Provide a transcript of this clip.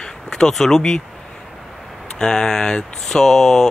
Kto co lubi, co